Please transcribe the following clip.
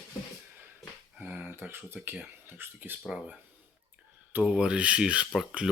Так що таке, так що такі справи. Товариші.